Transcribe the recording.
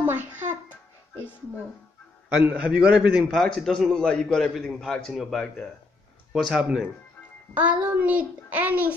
My hat is small. And have you got everything packed? It doesn't look like you've got everything packed in your bag there. What's happening? I don't need any.